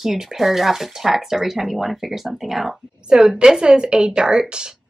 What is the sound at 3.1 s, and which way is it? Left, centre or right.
A woman's voice, right.